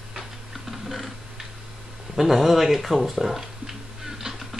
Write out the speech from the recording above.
When the hell did I get cobblestone?